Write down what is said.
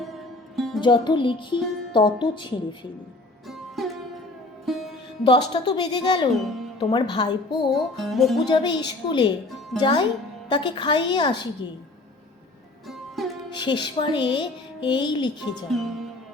যত লিখি তত ছিঁড়ে ফেলি। 10টা তো বেজে গেল, তোমার ভাইপো বকু যাবে স্কুলে, যাই তাকে খাইয়ে আসি গে। শেষবারে এই লিখে যাই।